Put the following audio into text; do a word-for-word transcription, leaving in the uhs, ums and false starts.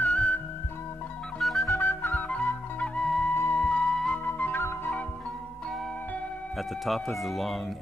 At the top of the long.